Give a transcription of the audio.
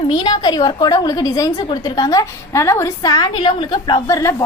மீனாக்கரி ஒர்க்கோட உங்களுக்கு டிசைன்ஸும் கொடுத்துருக்காங்க. நல்லா ஒரு சாண்டில் உங்களுக்கு ஃப்ளவர்ல.